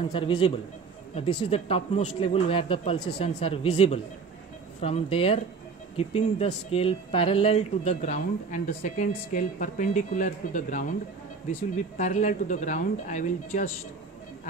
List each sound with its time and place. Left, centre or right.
0.1 s speech: centre
12.0 s speech: left